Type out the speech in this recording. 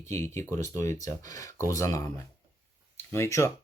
Ті, і ті користуються ковзанами. Ну, якщо